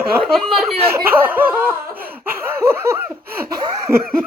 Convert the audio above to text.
거짓말이라고 했잖아.